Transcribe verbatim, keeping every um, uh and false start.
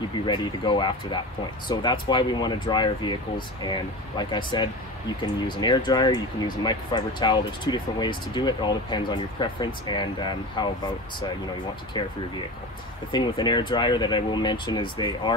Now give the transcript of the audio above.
You'd be ready to go after that point. So that's why we want to dry our vehicles. And like I said, you can use an air dryer, you can use a microfiber towel. There's two different ways to do it. It all depends on your preference and um, how about uh, you know you want to care for your vehicle. The thing with an air dryer that I will mention is they are